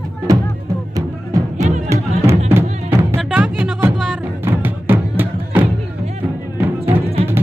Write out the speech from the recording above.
The dog in द्वार।